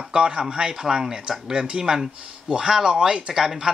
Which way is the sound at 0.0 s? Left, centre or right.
Right.